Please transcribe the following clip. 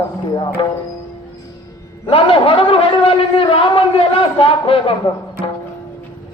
ನಾನು ಹೊಡೆದ್ರು ಹೊಡಿವಲ್ಲಿ ನೀ ರಾಮಂದಿ ಎಲ್ಲ ಸಾಕು ಹೋಗಂದ.